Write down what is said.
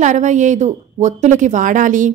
65 ఒత్తులకి వాడాలి.